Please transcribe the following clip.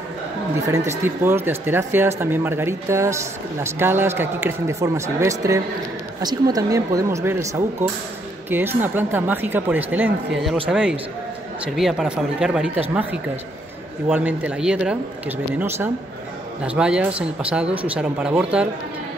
Diferentes tipos de asteráceas, también margaritas, las calas que aquí crecen de forma silvestre, así como también podemos ver el saúco, que es una planta mágica por excelencia, ya lo sabéis. Servía para fabricar varitas mágicas. Igualmente la hiedra, que es venenosa. Las bayas en el pasado se usaron para abortar.